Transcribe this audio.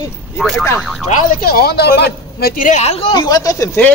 Y ahí está. Chale, ¿qué onda? Pues me tiré algo. Digo, esto es en serio.